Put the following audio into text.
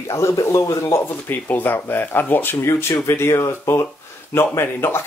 A little bit lower than a lot of other people's out there. I'd watched some YouTube videos, but not many. Not like